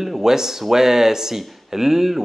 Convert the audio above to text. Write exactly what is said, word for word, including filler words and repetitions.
الوسواس.